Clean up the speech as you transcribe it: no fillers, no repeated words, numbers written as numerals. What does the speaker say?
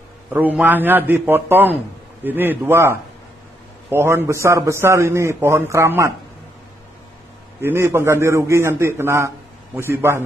Rumahnya dipotong. Ini dua pohon besar-besar ini, pohon keramat. Ini pengganti rugi nanti kena musibah.